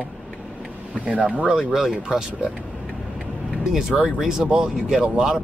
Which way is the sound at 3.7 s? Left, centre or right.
Centre.